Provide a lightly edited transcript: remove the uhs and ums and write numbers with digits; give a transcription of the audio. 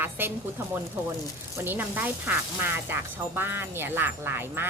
เส้นพุทธมณฑลวันนี้นำได้ผักมาจากชาวบ้านเนี่ยหลากหลายมา